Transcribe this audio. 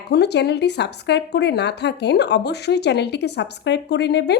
এখনও চ্যানেলটি সাবস্ক্রাইব করে না থাকেন, অবশ্যই চ্যানেলটিকে সাবস্ক্রাইব করে নেবেন।